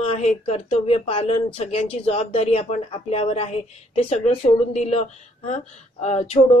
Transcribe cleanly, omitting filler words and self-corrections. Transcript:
आहे, कर्तव्य पालन, सगळ्यांची जबाबदारी आपण आपल्यावर आहे, ते सगळं सोडून दिलं. हां, छोडो.